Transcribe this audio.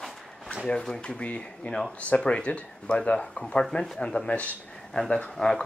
They are going to be, you know, separated by the compartment and the mesh and the